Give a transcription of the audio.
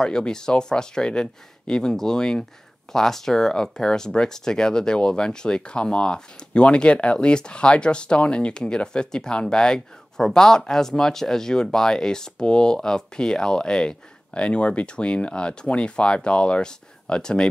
You'll be so frustrated, even gluing plaster of Paris bricks together, they will eventually come off. You want to get at least hydrostone, and you can get a 50-pound bag for about as much as you would buy a spool of PLA, anywhere between $25 to maybe